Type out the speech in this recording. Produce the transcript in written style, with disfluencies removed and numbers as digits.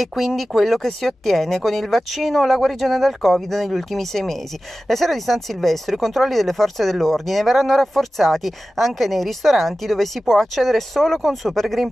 E quindi quello che si ottiene con il vaccino o la guarigione dal Covid negli ultimi 6 mesi. La sera di San Silvestro i controlli delle forze dell'ordine verranno rafforzati anche nei ristoranti dove si può accedere solo con Super Green.